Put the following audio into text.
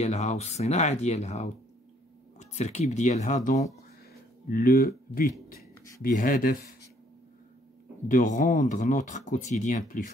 ديالها والصناعة ديالها والتركيب ديالها، dans le but، بهدف، de rendre notre quotidien plus.